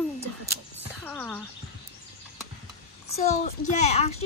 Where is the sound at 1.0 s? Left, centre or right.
Centre.